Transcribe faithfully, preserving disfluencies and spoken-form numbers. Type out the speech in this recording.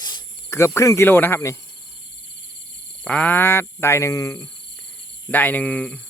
เกือบครึ่งกิโลนะครับนี่ ปาดได้หนึ่ง ได้หนึ่ง